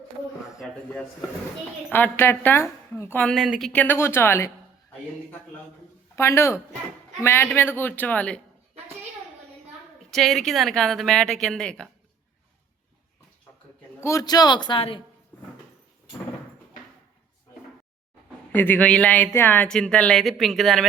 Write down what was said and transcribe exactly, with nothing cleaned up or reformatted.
అట్ట చేస్తారు. అట్లట్ట కొందెందుకు కింద కూర్చోవాలి. అయ్యింది అట్లా. పండు మ్యాట్ మీద కూర్చోవాలి. చైర్కి దానికి అందదు, మ్యాట్ కింద. ఇక కూర్చో ఒకసారి. ఇదిగో ఇలా అయితే ఆ చింతల్లో అయితే పింక్ దాని మీద.